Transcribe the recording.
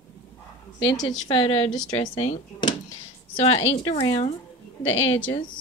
Vintage Photo Distress Ink. So I inked around the edges.